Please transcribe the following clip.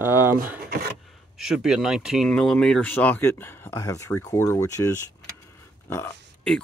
Should be a 19 millimeter socket. I have 3/4, which is equal.